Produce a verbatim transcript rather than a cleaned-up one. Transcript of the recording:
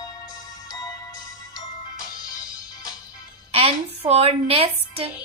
N for nest.